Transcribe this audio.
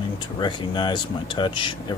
To recognize my touch.